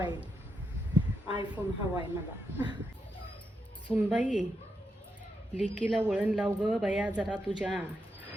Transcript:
IPhone हवाय मला. सुनबाई, लेकीला वळण लाव ग बया जरा तुझ्या.